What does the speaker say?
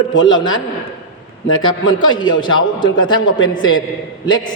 ผลเหล่านั้น นะครับมันก็เหี่ยวเฉาจนกระทั่งว่าเป็นเศษเล็ก